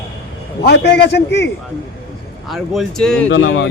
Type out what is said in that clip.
ভয় পেয়ে গেছেন কি? আর বলছে।